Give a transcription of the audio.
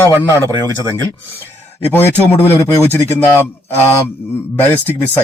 1 ആണ് പ്രയോഗിച്ചതെങ്കിൽ ഇപ്പോൾ ഏറ്റവും ഒടുവിൽ അവർ പ്രയോഗിച്ചിരിക്കുന്ന ബാലിസ്റ്റിക്.